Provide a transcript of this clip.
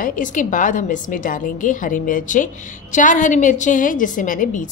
इसके बाद हम इसमें डालेंगे हरी मिर्चें। 4 हरी मिर्चें हैं जिसे मैंने बीच